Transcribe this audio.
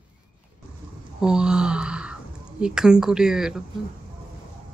와, 이 금고리예요, 여러분.